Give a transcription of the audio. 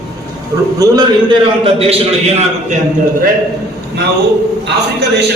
Ruler ಇಲ್ಲದೆ ಇರುವಂಥ ದೇಶಗಳು ಏನಾಗುತ್ತೆ ಅಂತ ಹೇಳಿದ್ರೆ, ನಾವು ಆಫ್ರಿಕಾ ದೇಶ.